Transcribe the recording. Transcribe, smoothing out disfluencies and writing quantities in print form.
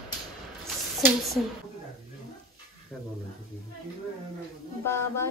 Same same. Baba.